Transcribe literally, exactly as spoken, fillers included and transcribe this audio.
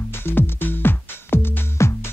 (no speech)